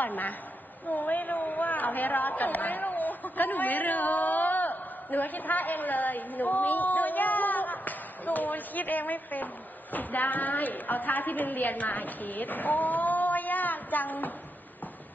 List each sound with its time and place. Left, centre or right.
0.0 s a woman's voice: left